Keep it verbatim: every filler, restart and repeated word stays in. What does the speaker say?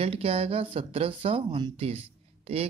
Result क्या आएगा? सत्रह सौ उनतीस। तो एक।